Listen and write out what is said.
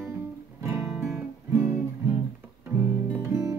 (no speech)